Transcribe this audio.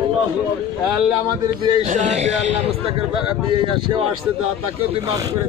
আল্লাহ আমাদের বিয়ে সাহেব, আল্লাহ মুস্তাকের বিয়ে সেও আসছে, তাকেও তুই মাফ করে।